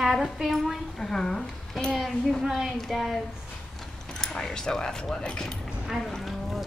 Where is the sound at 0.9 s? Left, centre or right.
Centre.